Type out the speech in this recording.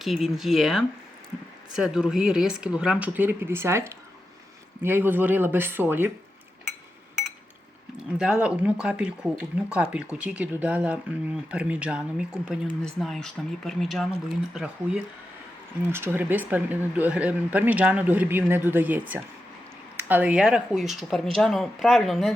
Який він є. Це дорогий рис, кілограм 4,50. Я його зварила без солі. Дала одну капельку, тільки додала парміджану. Мій компаньон не знає, що там є парміджано, бо він рахує, що гриби з парміджану до грибів не додається. Але я рахую, що парміджану правильно не.